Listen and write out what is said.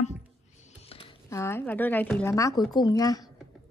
Đấy, và đôi này thì là mã cuối cùng nha.